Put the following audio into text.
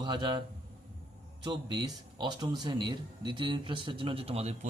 2024 অষ্টম শ্রেণীর দ্বিতীয় ইউনিট টেস্টের জন্য যে তোমাদের।